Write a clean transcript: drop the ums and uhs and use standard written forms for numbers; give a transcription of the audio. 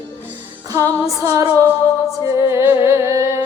감사로.